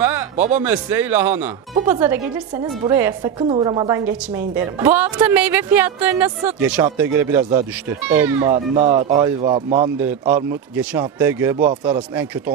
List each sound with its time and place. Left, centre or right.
0.6 s speech: centre
8.7 s speech: right
9.1 s speech: centre